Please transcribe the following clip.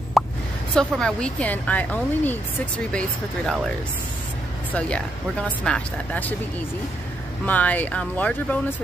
So for my weekend, I only need 6 rebates for $3. So yeah, we're gonna smash that. That should be easy. My larger bonus for